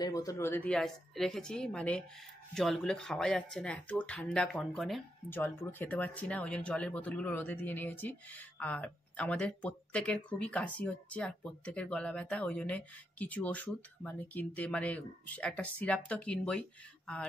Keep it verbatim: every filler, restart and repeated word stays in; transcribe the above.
বোতল রোদে দিয়ে রেখেছি, মানে জলগুলো খাওয়া যাচ্ছে না, এত ঠান্ডা কনকনে, জল পুরো খেতে পারছি না, ওই জন্য জলের বোতলগুলো রোদে দিয়ে নিয়েছি। আর আমাদের প্রত্যেকের খুবই কাশি হচ্ছে আর প্রত্যেকের গলা ব্যথা, ওই জন্যে কিছু ওষুধ মানে কিনতে, মানে একটা সিরাপ তো কিনবই, আর।